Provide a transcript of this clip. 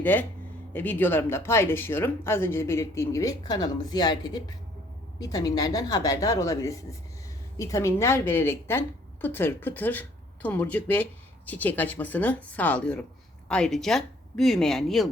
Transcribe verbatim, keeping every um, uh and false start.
De videolarımda paylaşıyorum. Az önce de belirttiğim gibi kanalımı ziyaret edip vitaminlerden haberdar olabilirsiniz. Vitaminler vererekten pıtır pıtır tomurcuk ve çiçek açmasını sağlıyorum. Ayrıca büyümeyen yıl